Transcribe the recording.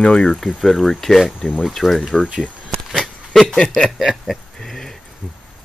Know you're a Confederate cat, they might try to hurt you.